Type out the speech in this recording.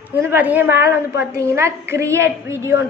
இது வந்து பார்த்தீங்கன்னா மேலே வந்து பார்த்தீங்கன்னா கிரியேட் வீடியோ.